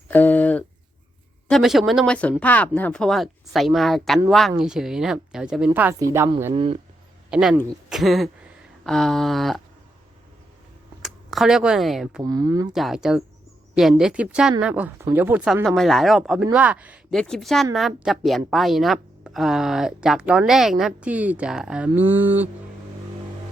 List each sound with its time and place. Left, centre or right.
0.1 s a sound: centre
1.5 s a woman's voice: centre
6.5 s speech: right
7.3 s a woman's voice: centre
11.0 s speech: centre
12.2 s speech: centre
12.7 s a woman's voice: centre